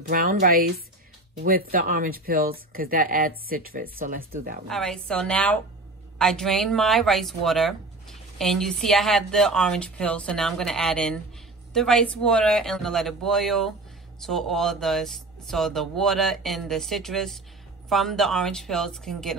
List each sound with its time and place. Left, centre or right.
0.1 s speech: right
4.6 s speech: centre